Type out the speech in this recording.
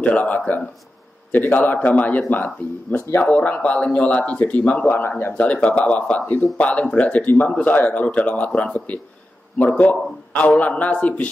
Dalam agama. Jadi kalau ada mayat mati, mestinya orang paling nyolati jadi imam itu anaknya. Misalnya bapak wafat, itu paling berhak jadi imam itu saya kalau dalam aturan fikih. Mergo aulan nasi.